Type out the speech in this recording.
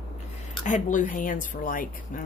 I had blue hands for like, I don't